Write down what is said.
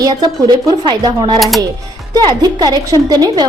याचा पुरेपूर फायदा होणार आहे. ते अधिक कार्यक्षमतेने.